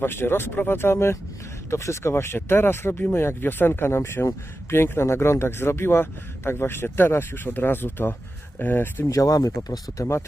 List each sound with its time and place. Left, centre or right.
0.0 s speech: left
9.0 s speech: left